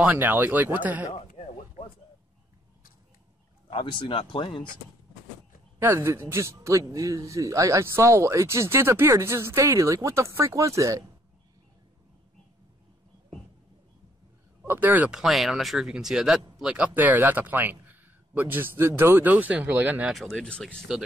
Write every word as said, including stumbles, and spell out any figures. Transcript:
Now, like, like what the heck? Yeah, what was that? Obviously not planes. Yeah, just like, I, I saw, it just disappeared. It just faded. Like, what the freak was that? Up there is a plane. I'm not sure if you can see that. That, like, up there, that's a plane. But just, th th those things were, like, unnatural. They just, like, stood there.